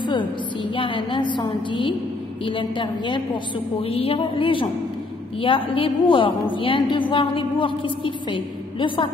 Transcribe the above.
Feu. S'il y a un incendie, il intervient pour secourir les gens. Il y a l'éboueur, on vient de voir l'éboueur, qu'est-ce qu'il fait? Le facteur.